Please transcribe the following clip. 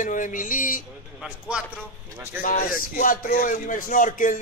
Noemi Lee. Más 4. Más 4 e un snorkel.